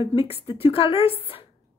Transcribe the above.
I've mixed the two colors.